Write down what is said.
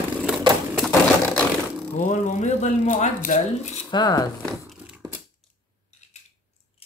هو الوميض المعدل فاز.